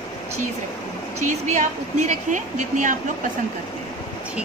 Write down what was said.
चीज़ रखूँगी। चीज़ भी आप उतनी रखें जितनी आप लोग पसंद करते हैं, ठीक।